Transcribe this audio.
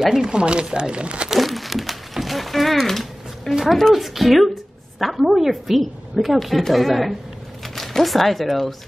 I need to come on this side though. Are those cute? Stop moving your feet. Look how cute those are. What size are those?